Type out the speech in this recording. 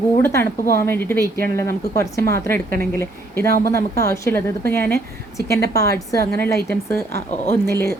കൂടെ തണുപ്പ് പോകാൻ വേണ്ടിയിട്ട് വെയിറ്റ് ചെയ്യണമല്ലോ നമുക്ക് കുറച്ച് മാത്രം എടുക്കണമെങ്കിൽ. ഇതാകുമ്പോൾ നമുക്ക് ആവശ്യമുള്ളത്, ഇതിപ്പോൾ ഞാൻ ചിക്കന്റെ പാർട്സ് അങ്ങനെയുള്ള ഐറ്റംസ് ഒന്നിൽ,